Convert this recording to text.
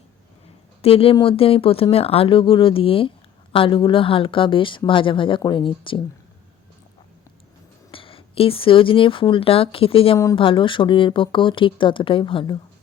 তেলের মধ্যে আমি প্রথমে আলুগুলো দিয়ে আলুগুলো হালকা বেশ ভাজা ভাজা করে নিচ্ছি। এই সজনে ফুলটা খেতে যেমন ভালো, শরীরের পক্ষেও ঠিক ততটাই ভালো।